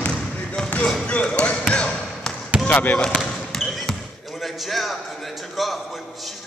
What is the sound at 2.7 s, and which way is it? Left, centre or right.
Speech, left.